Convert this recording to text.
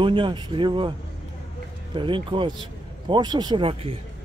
Dunja, šljiva, pelinkovac. Pošto su rakije?